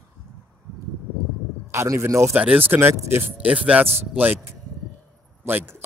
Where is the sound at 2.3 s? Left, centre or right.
Centre.